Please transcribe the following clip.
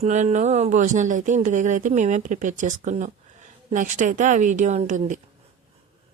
భోజనాలు అయితే ఇంటి దగ్గర అయితే మేమే ప్రిపేర్ చేసుకున్నాం. నెక్స్ట్ అయితే ఆ వీడియో ఉంటుంది.